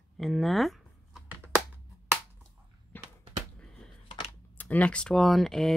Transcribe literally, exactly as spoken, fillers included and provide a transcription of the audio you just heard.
In there. The next one is.